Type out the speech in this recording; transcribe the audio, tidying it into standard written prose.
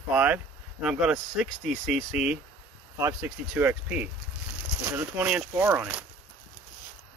And I've got a 60cc 562 XP. This has a 20-inch bar on it.